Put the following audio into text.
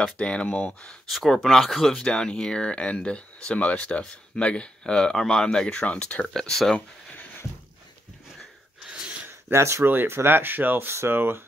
Stuffed animal. Scorponok lives down here, and some other stuff. Armada Megatron's turret. So that's really it for that shelf. So